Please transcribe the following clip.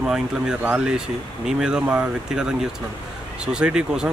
మా ఇంట్లో మీద రాళ్ళేసి మేమేదో మా వ్యక్తిగతంగా చేస్తున్నాం. సొసైటీ కోసం.